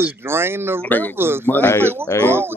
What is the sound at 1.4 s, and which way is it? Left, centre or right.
Speech, left.